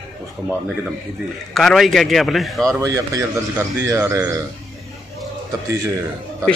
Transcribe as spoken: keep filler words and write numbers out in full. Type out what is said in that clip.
उसको मारने की धमकी दी। कार्रवाई क्या किया आपने? कार्रवाई F I R दर्ज कर दी है और तफ्तीश।